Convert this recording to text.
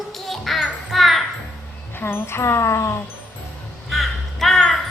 หางขาด